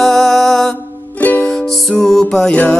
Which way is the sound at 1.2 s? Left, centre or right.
Left.